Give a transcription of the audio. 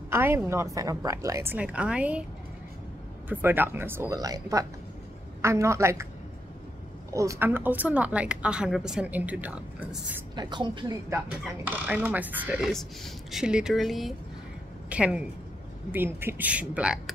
I am not a fan of bright lights. Like, I prefer darkness over light, but I'm not like, I'm also not like 100% into darkness, like complete darkness. I mean, I know my sister is. She literally can be in pitch black.